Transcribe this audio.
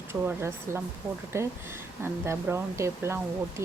ட்ரெஸ்லாம் போட்டுட்டு அந்த ப்ரௌன் டேப்லாம் ஒட்டி.